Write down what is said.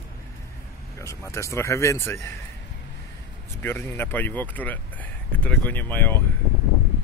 Tylko że ma też trochę więcej. Zbiornik na paliwo, którego nie mają.